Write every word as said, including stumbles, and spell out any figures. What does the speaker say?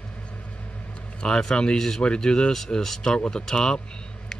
I found the easiest way to do this is start with the top.